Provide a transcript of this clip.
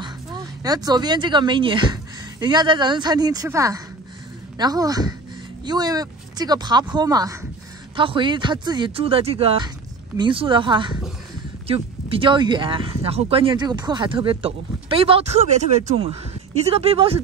然后左边这个美女，人家在咱们餐厅吃饭，然后因为这个爬坡嘛，她回她自己住的这个民宿的话就比较远，然后关键这个坡还特别陡，背包特别特别重。你这个背包是？